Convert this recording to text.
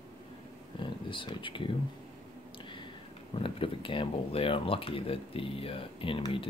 And this HQ. Run a bit of a gamble there. I'm lucky that the enemy